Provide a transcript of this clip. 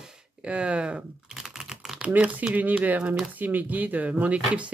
Merci l'univers, hein, merci mes guides, mon équipe.